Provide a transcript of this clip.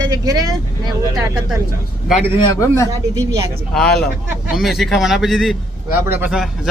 ઘેરે ને ઉતાર કરતો નહીં. ગાડી ધીમી આપો એમ ને? ગાડી ધીમી આપજે. હાલો, મમ્મી શિખામણ આપી દીધી. હવે આપણે પાછા.